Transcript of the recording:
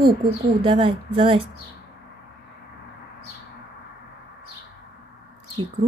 Ку-ку-ку, давай, залазь. Икру.